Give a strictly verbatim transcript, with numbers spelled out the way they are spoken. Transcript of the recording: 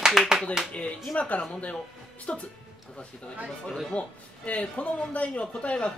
ということで、えー、今から問題を一つ出させていただきますけれども、えー、この問題には答えが。